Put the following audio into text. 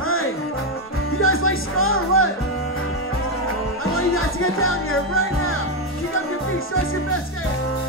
All right. You guys like ska or what? I want you guys to get down here right now. Kick up your feet, show us your best game.